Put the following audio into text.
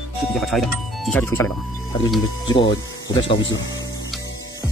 是比较好拆的，几下就吹下来了啊。它这个应该经过不再是高温期了。